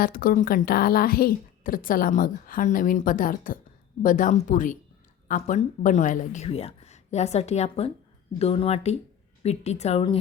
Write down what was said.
पदार्थ करून कंटाळा आला आहे तर चला मग हा नवीन पदार्थ बदाम पुरी आपण बनवायला घेऊया. यासाठी आपण 2 वाटी पिठी चाळून.